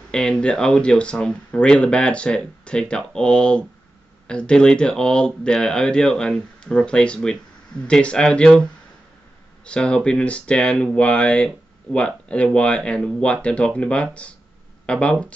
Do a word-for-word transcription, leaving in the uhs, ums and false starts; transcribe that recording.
And the audio sound really bad, so I take that all, I deleted all the audio and replace it with this audio. So I hope you understand why, what, why and what I'm talking about. About.